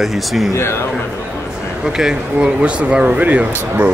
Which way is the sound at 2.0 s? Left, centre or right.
Centre.